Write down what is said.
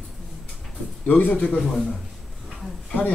여기서부터 여기까지 얼마야? 8이야.